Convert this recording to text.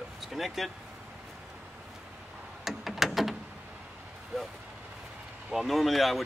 It's connected. Well, normally I would